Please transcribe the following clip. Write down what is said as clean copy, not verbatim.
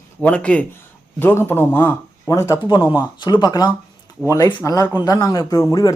உனக்கு துரோகம் பண்ணுவோமா? உனக்கு தப்பு பண்ணுவோமா? சொல்லு பார்க்கலாம். உன் லைஃப் நல்லா இருக்கும்னு தான் நாங்கள் இப்படி ஒரு முடிவு.